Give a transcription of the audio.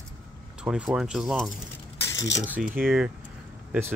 24 inches long. You can see here, this